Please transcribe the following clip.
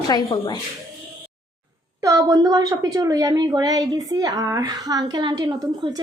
Try করবায়। তো বন্ধুগণ, সব কিছু লইয়া আমি ঘরে আই গেছি। আর আঙ্কেল আন্টি নতুন খুলছে।